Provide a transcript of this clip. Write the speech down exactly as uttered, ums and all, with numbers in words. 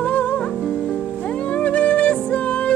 Can you really say?